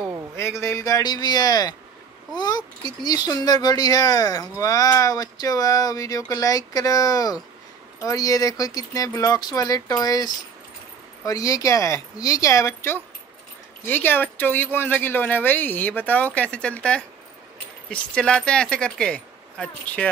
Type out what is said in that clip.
एक रेलगाड़ी भी है। ओ कितनी सुंदर घड़ी है, वाह बच्चों वाह। वीडियो को लाइक करो। और ये देखो कितने ब्लॉक्स वाले टॉयज। और ये क्या है, ये क्या है बच्चों, ये क्या है बच्चों, ये कौन सा खिलौना है भाई, ये बताओ कैसे चलता है? इसे चलाते हैं ऐसे करके, अच्छा।